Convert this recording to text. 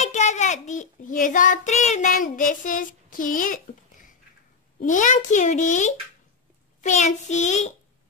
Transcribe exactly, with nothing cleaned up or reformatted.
Guys, the, here's all three of them. This is Cutie, Neon Cutie, Fancy,